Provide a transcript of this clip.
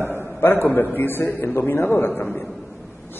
Para convertirse en dominadora también.